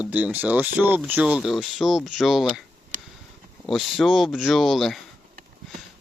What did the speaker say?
Дивимося. Ось о бджоли, ось о бджоли, ось о бджоли.